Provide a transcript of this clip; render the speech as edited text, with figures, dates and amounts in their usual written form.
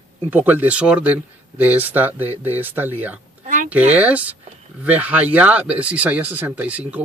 Un poco el desorden de esta aliyá, que es Vehaya, es Isaías 65.